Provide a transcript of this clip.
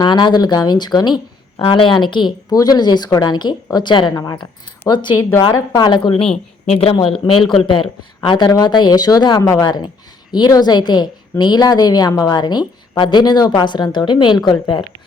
స్నానాదులు గావించుకొని ఆలయానికి పూజలు చేసుకోవడానికి వచ్చారన్నమాట. వచ్చి ద్వారపాలకుల్ని నిద్ర మేల్కొల్పారు. ఆ తర్వాత యశోద అమ్మవారిని, ఈరోజైతే నీలాదేవి అమ్మవారిని 18వ పాసురంతో మేల్కొల్పారు.